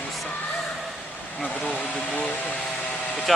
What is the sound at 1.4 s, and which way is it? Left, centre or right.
Speech, left.